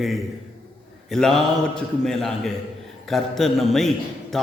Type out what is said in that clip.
எல்லாவற்றுக்கும் மேலாக கர்த்தர் நம்மை.